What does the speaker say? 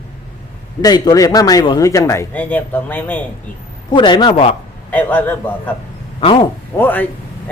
ได้ตัวเลขมาใหม่บ่ฮือจังได ในเด็กก็ไม่อีก ผู้ใดมาบอก ไอ้ว่าไม่บอกครับ เอ้าโอ้ไอ